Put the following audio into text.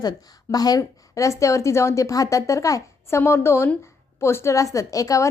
बाहेर रस्त्यावरती जाऊन ते पाहतात तर काय, समोर दोन पोस्टर असतात. एकावर.